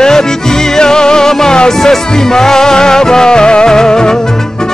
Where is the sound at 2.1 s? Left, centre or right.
Centre.